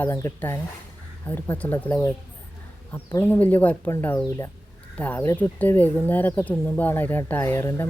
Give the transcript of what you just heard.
പദം കിട്ടാൻ അവർ പച്ചവെള്ളത്തിലാണ് കുഴക്കുക. അപ്പോഴൊന്നും വലിയ കുഴപ്പമുണ്ടാവില്ല. രാവിലെ ചുട്ട് വൈകുന്നേരമൊക്കെ തിന്നുമ്പോഴാണ് അതിന്റെ ടയറിന്റെ.